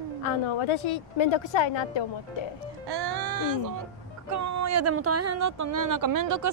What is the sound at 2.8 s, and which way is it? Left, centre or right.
Speech, right.